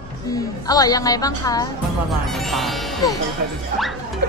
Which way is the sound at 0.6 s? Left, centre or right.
Centre.